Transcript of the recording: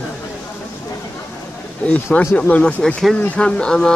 Ich weiß nicht, ob man was erkennen kann, aber.